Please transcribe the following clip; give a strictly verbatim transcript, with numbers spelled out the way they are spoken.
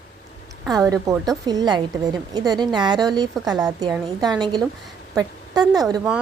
ആ ഒരു പോട്ട് ഫില്ലായിട്ട് വരും. ഇതൊരു നാരോ ലീഫ് കലാത്തിയാണ്. ഇതാണെങ്കിലും പെട്ടെന്ന് ഒരുപാട്.